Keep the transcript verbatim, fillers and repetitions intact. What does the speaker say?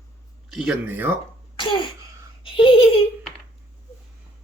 이겼네요.